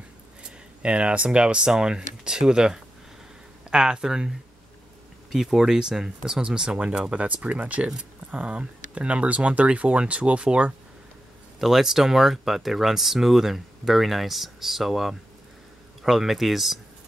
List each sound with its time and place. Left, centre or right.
0.4 s speech: right
7.4 s speech: right
11.6 s speech: centre